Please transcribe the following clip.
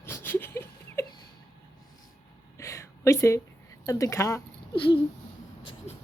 হইছে, তুই খা।